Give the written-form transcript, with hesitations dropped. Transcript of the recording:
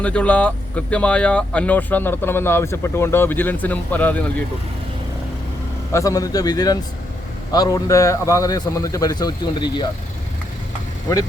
സംബന്ധിച്ചുള്ള കൃത്യമായ അന്വേഷണം നടത്തണമെന്ന് ആവശ്യപ്പെട്ടുകൊണ്ട് വിജിലൻസിനും പരാതി നൽകിയിട്ടുണ്ട്. അത് സംബന്ധിച്ച് വിജിലൻസ് ആ റോഡിന്റെ അപാകതയെ സംബന്ധിച്ച് പരിശോധിച്ചുകൊണ്ടിരിക്കുകയാണ്. ഇവിടെ.